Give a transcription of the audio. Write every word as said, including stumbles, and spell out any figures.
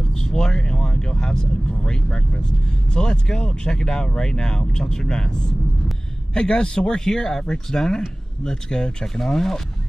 Explore and want to go have a great breakfast. So let's go check it out right now, Chelmsford, Mass. Hey guys, so we're here at Rick's Diner. Let's go check it on out.